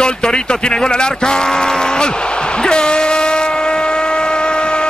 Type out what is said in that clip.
El Torito tiene gol al arco. ¡Gol!